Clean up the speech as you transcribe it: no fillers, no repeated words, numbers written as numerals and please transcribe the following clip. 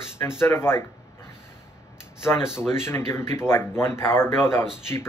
Instead of like selling a solution and giving people like one power bill that was cheaper.